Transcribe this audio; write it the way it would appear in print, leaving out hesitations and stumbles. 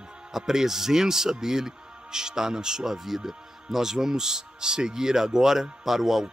A presença dele está na sua vida. Nós vamos seguir agora para o altar.